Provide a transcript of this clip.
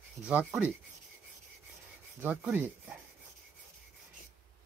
ざっくり、ざっくり。